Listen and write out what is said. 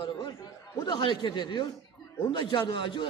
Var. O da hareket ediyor. Onun da canı acıyor.